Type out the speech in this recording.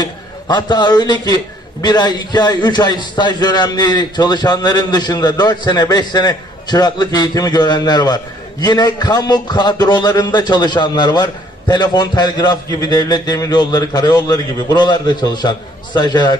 Hatta öyle ki bir ay, 2 ay, 3 ay staj dönemleri çalışanların dışında 4 sene, 5 sene çıraklık eğitimi görenler var. Yine kamu kadrolarında çalışanlar var. Telefon, telgraf gibi, devlet demiryolları, karayolları gibi buralarda çalışan stajyer.